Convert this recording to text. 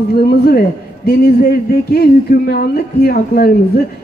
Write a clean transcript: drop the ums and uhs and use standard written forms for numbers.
Ve denizlerdeki hükümranlık haklarımızı.